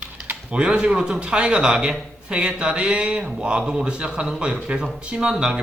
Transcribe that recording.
뭐 이런 식으로 좀 차이가 나게 3개짜리 뭐 아동으로 시작하는 거 이렇게 해서 티만 나게.